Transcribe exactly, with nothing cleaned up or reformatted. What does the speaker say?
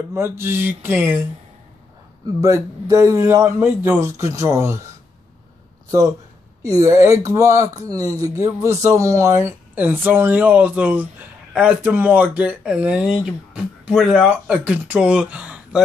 As much as you can, but they do not make those controllers. So either Xbox needs to get with someone, and Sony also at the market, and they need to put out a controller.